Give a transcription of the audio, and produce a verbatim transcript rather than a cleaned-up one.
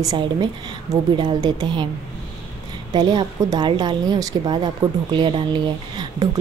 Side में, वो भी डाल देते हैं। पहले आपको दाल डालनी है, उसके बाद आपको ढोकलियाँ डालनी है। ढोकले।